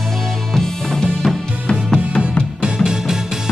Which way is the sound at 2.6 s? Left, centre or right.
Centre.